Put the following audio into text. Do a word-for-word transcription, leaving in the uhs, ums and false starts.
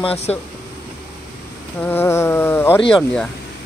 Masuk uh, Orion ya.